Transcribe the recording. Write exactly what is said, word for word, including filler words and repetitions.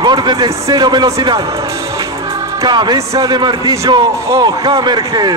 Borde de cero velocidad. Cabeza de martillo o hammerhead.